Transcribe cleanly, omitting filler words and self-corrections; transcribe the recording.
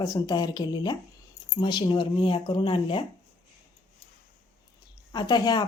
पासून तयार केलेल्या मशीनवर मी ह्या करून आणल्या. आता ह्या.